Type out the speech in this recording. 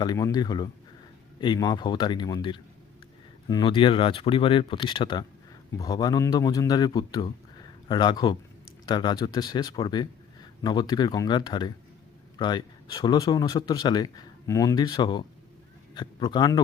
কালী মন্দির হলো এই মা ভবতারিণী মন্দির। নদিয়ার রাজপরিবারের প্রতিষ্ঠাতা ভবানন্দ মজুমদারের পুত্র রাঘব তার রাজত্বের শেষ পর্বে নবদ্বীপের গঙ্গার ধারে প্রায় 1669 সালে মন্দির সহ এক প্রকাণ্ড।